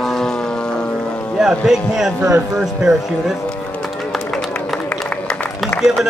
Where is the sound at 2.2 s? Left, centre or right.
Right.